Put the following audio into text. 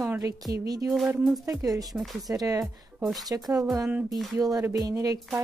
Sonraki videolarımızda görüşmek üzere. Hoşça kalın. Videoları beğenerek